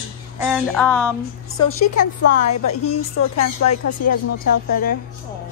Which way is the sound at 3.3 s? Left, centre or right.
Left.